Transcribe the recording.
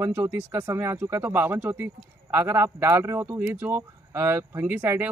52-34 का समय आ चुका है, तो 52-34 अगर आप डाल रहे हो तो ये जो फंगीसाइड है।